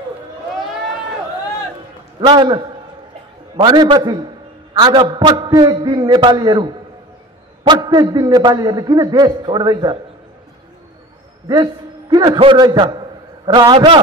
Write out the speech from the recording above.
ल हेर्नुहोस्, भनेपछि आज प्रत्येक दिन नेपालीहरूले किन देश छोड्दैछ, देश किन छोड्दैछ? र आज।